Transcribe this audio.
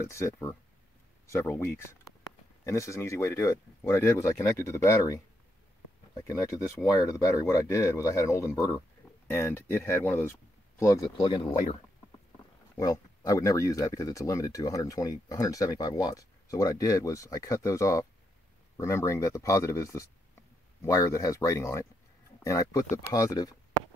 It sit for several weeks. And this is an easy way to do it. What I did was I connected to the battery. I connected this wire to the battery. What I did was I had an old inverter, and it had one of those plugs that plug into the lighter. Well, I would never use that because it's limited to 120, 175 watts. So what I did was I cut those off, remembering that the positive is this wire that has writing on it, and I put the positive